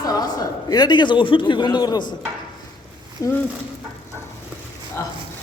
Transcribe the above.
এটা ঠিক আছে, ওষুধ কি গন্ধ করতেছে?